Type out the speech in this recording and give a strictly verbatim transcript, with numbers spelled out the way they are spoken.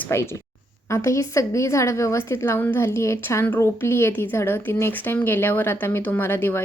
पाहिजे. आता ही सगळी झाडं व्यवस्थित लावून झाली आहे, छान रोपली आहे ती झाडं. ती नेक्स्ट टाईम गेल्यावर आता मी तुम्हाला दिवाळी.